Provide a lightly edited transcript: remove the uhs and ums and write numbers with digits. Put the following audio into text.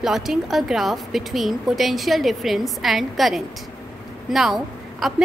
Plotting a graph between potential difference and current. Now, अब मैं